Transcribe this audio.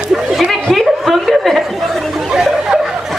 இவன் கீழே தொங்குது.